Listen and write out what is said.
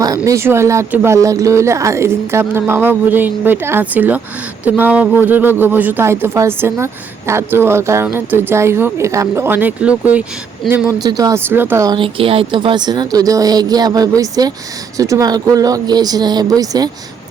মেশু আইলে একটু ভালো লাগলো হইলে। আর এদিনকে আপনার মা বাবুর ইনভাইট আছিল, তো মা বাবু দুর্ভাগ্যবশত আইতে পারছে না রাত হওয়ার কারণে। তো যাই হোক, আমরা অনেক লোকই নিমন্ত্রিত আসলো, তারা অনেকেই আইতে পারছে না। তো হয়ে গিয়ে আবার বইছে, ছোটো মার করলো গিয়ে সেটা বইছে।